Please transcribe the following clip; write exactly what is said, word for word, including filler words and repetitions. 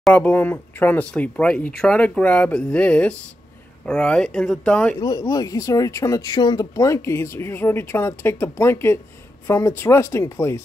Problem trying to sleep, right? You try to grab this, all right, and the dog, look, look, he's already trying to chew on the blanket. He's, he's already trying to take the blanket from its resting place.